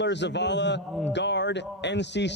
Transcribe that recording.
Zavala, guard, NC.